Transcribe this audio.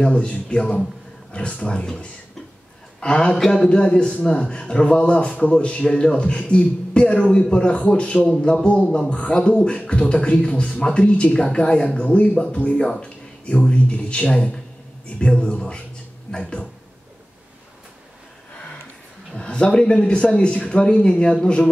В белом растворилась. А когда весна рвала в клочья лед, и первый пароход шел на полном ходу, кто-то крикнул: «Смотрите, какая глыба плывет!» И увидели чаек и белую лошадь на льду. За время написания стихотворения ни одно живое